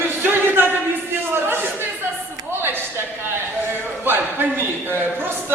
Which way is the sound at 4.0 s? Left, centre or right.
Right.